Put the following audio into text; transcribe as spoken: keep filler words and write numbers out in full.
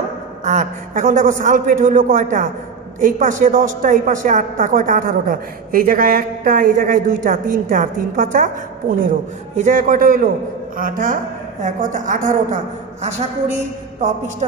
আট। এখন দেখো সালফেট হইলো কয়টা? এই পাশে দশটা, এই পাশে আটটা, কয়টা? আঠারোটা। এই জায়গায় একটা, এই জায়গায় দুইটা, তিনটা, তিন পাঁচা পনেরো। এই জায়গায় কয়টা হইলো? আঠা কত? আঠারোটা। আশা করি টপিকসটা।